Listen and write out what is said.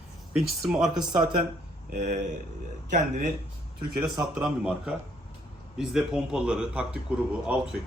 Winchester markası zaten kendini Türkiye'de sattıran bir marka. Bizde pompalıları, taktik grubu, av tüfekleri.